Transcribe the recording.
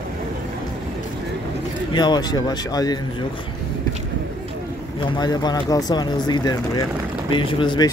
Yavaş yavaş, acelemiz yok. Normalde bana kalsa ben hızlı giderim buraya. Benim için burası 5.